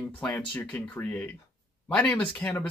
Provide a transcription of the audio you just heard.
Plants you can create. My name is Cannabis.